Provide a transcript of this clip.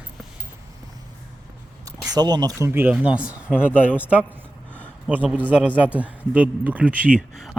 Салон автомобіля у нас виглядає ось так. Можна буде зараз взяти до ключі.